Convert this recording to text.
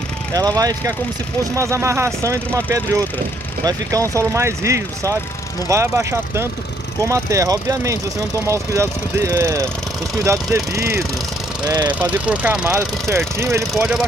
Ela vai ficar como se fosse umas amarração entre uma pedra e outra. Vai ficar um solo mais rígido, sabe? Não vai abaixar tanto como a terra. Obviamente, se você não tomar os cuidados devidos, fazer por camada, tudo certinho, ele pode abaixar.